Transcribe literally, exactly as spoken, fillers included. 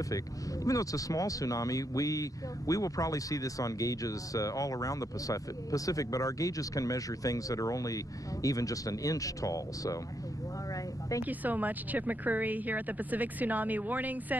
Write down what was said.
Even though it's a small tsunami, we we will probably see this on gauges uh, all around the Pacific, Pacific, but our gauges can measure things that are only even just an inch tall. So. All right. Thank you so much, Chip McCreary, here at the Pacific Tsunami Warning Center.